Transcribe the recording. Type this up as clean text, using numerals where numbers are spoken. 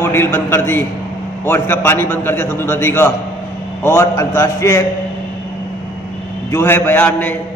वो डील बंद कर दी और इसका पानी बंद कर दिया सिंधु नदी का। और अंतर्राष्ट्रीय जो है बाजार ने।